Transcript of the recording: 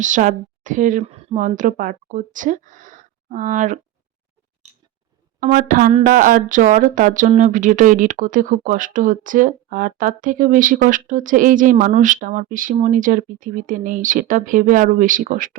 শ্রাদ্ধের মন্ত্র পাঠ করছে। আর আমার ঠান্ডা আর জ্বর, তার জন্য ভিডিওটা এডিট করতে খুব কষ্ট হচ্ছে। আর তার থেকে বেশি কষ্ট হচ্ছে এই যে মানুষটা, আমার পিসিমণি যার পৃথিবীতে নেই, সেটা ভেবে আরও বেশি কষ্ট।